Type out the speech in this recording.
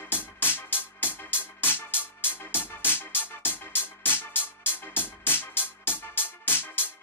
(no speech)